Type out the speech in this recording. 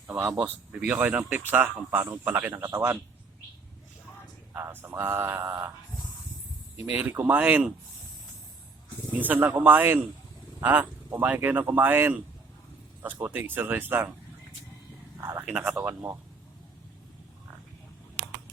Mga boss, bibigyan ko kayo ng tips ha kung paano magpalaki ng katawan. Sa mga hindi mahilig kumain. Minsan lang kumain. Ha? Kumain kayo ng kumain. Tapos konting exercise lang. Laki ng katawan mo.